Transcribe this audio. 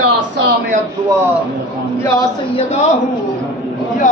সামিআদ দুআ, ইয়া সাইয়্যিদাহু, ইয়া।